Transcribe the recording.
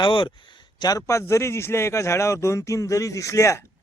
4-5 जरी दिसल्या, एका झाडावर 2-3 जरी दिसल्या.